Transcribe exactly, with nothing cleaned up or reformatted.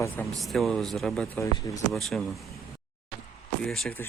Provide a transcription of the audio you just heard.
Tam z tyłu zrobię to i się zobaczymy. Tu jeszcze ktoś.